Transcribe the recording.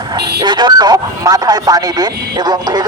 এজন্য মাথায় পানি দিন এবং ভেজা।